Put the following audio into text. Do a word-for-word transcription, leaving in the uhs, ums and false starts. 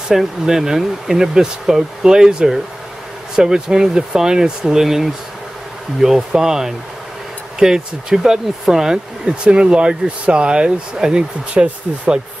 Linen in a bespoke blazer. So it's one of the finest linens you'll find. Okay, it's a two-button front. It's in a larger size. I think the chest is like